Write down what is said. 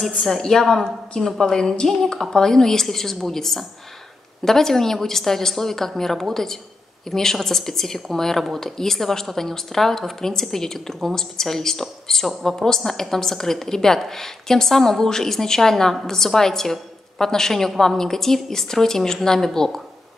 Я вам кину половину денег, а половину, если все сбудется. Давайте вы мне будете ставить условия, как мне работать и вмешиваться в специфику моей работы. Если вас что-то не устраивает, вы, в принципе, идете к другому специалисту. Все, вопрос на этом закрыт. Ребят, тем самым вы уже изначально вызываете по отношению к вам негатив и строите между нами блок.